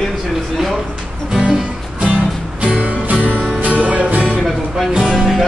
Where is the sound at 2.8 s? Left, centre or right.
Right.